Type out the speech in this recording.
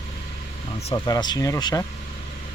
No co, teraz się nie ruszę?